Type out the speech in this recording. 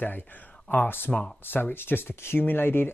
Day are smart. So it's just accumulated